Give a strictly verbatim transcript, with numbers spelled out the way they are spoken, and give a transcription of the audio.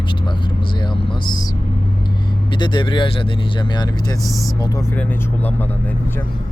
Büyük ihtimal kırmızı yanmaz. Bir de debriyajla deneyeceğim. Yani vites, motor freni hiç kullanmadan deneyeceğim.